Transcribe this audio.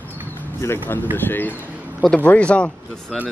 You're like under the shade. With the breeze on. The sun is.